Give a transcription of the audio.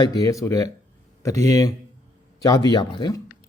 လိုက်တယ်ဆိုတဲ့သတင်းကြားသိရပါတယ်။